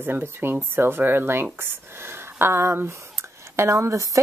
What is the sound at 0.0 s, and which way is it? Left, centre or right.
A woman's voice, right.